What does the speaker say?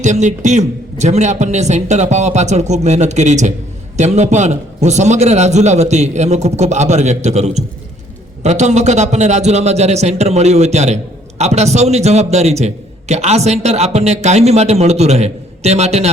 તેમની ટીમ જેમણે આપણને સેન્ટર અપાવવા પાછળ ખૂબ મહેનત કરી છે, તેમનો પણ હું સમગ્ર રાજુલા વતી એમનો ખૂબ ખૂબ આભાર વ્યક્ત કરું છું. પ્રથમ વખત આપણને રાજુલામાં જ્યારે સેન્ટર મળ્યું હોય ત્યારે આપણા સૌની જવાબદારી છે કે આ સેન્ટર આપણને કાયમી માટે મળતું રહે તે માટેના.